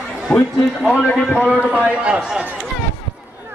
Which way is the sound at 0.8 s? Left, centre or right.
Centre.